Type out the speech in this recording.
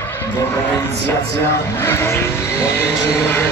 Dobra inicjacja.